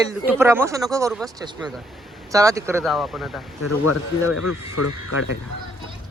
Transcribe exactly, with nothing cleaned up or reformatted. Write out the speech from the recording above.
तू promotion नको करू, बस चष्म्याचा. चला, तिकडे जाऊ आपण आता. तर वरती जाऊया आपण फोटो काढायला.